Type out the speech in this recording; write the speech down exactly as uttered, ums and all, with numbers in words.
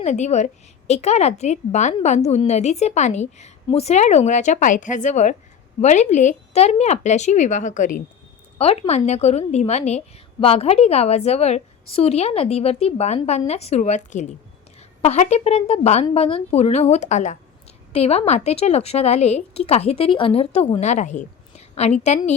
नदीवर एका रात्रीत बांध बांधून नदीचे पाणी मुसळ्या डोंगराच्या पायथ्याजवळ वळविले तर मी आपल्याशी विवाह करीन. अट मान्य करून भीमाने वाघाडी गावाजवळ सूर्या नदीवरती बांध बांधण्यास सुरुवात केली. पहाटेपर्यंत बांध बांधून पूर्ण होत आला तेव्हा मातेच्या लक्षात आले की काहीतरी अनर्थ होणार आहे आणि त्यांनी.